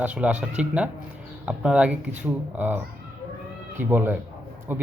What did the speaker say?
আসলে আসা ঠিক না। আপনার আগে কিছু কি বলে।